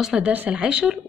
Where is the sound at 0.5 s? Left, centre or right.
Centre.